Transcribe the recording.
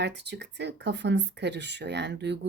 Çıktı, kafanız karışıyor. Yani duygu.